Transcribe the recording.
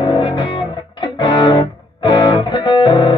(no speech)